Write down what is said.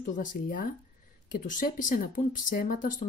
Του βασιλιά και τους έπεισε να πουν ψέματα στον.